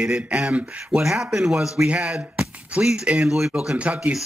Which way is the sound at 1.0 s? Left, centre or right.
Centre.